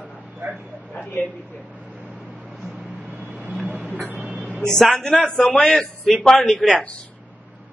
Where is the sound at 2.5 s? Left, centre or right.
Centre.